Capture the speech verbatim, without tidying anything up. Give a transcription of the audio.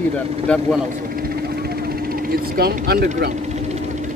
That, that one also. It's come underground.